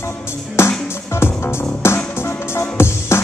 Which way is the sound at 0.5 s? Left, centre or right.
Left.